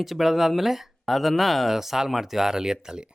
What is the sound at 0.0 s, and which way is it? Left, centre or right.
Speech, centre.